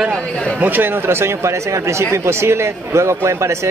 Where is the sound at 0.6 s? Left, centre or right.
Right.